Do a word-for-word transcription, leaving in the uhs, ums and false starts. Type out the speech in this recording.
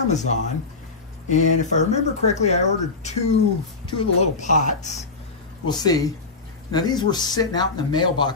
Amazon, and if I remember correctly, I ordered two, two of the little pots. We'll see. Now these were sitting out in the mailbox.